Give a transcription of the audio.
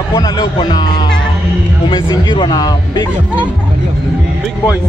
Kuona leo uko na umezingirwa na big big boys.